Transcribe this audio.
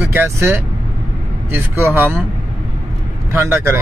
कैसे इसको हम ठंडा करें।